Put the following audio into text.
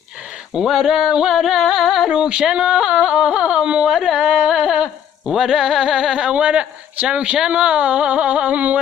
Were were rûkenam were, were were çewkenam.